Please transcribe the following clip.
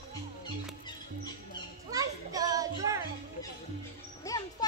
Where's the girl? Liam.